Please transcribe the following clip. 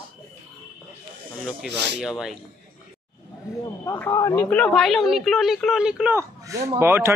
हम लोग की बारी अब आएगी। निकलो भाई लोग, निकलो निकलो निकलो। बहुत।